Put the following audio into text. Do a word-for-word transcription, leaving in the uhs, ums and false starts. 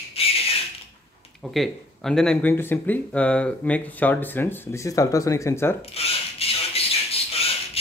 Okay, and then I'm going to simply uh, make short distance. This is the ultrasonic sensor.